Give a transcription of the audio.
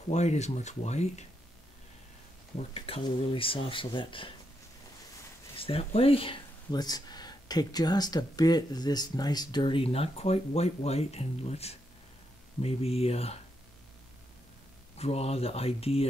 Quite as much white. Work the color really soft so that is that way. Let's take just a bit of this nice dirty, not quite white white, and let's maybe draw the idea.